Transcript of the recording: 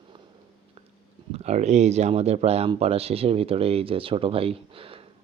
আর এই যে আমাদের প্রায় আম পাড়া শেষের ভিতরে এই যে ছোট ভাই।